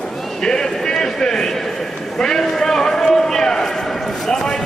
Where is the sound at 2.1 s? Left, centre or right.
Centre.